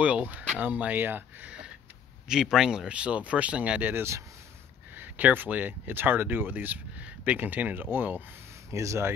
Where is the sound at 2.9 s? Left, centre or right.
Centre.